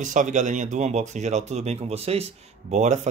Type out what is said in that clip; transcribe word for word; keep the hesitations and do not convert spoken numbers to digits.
Salve, galerinha do Unboxing Geral, tudo bem com vocês? Bora fazer.